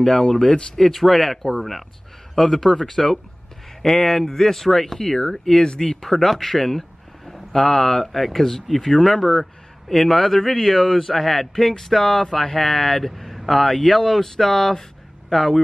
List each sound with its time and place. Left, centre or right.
0.0 s speech: centre
5.7 s speech: left
5.9 s speech: centre